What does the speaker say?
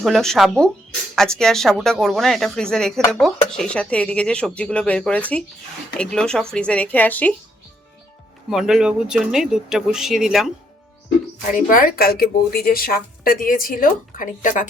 হলো সাবু। আজকে আর সাবুটা করবো না, এটা ফ্রিজে রেখে দেবো। সেই সাথে এদিকে যে সবজিগুলো বের করেছি এগুলো সব ফ্রিজে রেখে আসি। মণ্ডলবাবুর জন্যে দুধটা বসিয়ে দিলাম। আর এবার কালকে বৌদি যে শাকটা দিয়েছিল খানিকটা কাকি।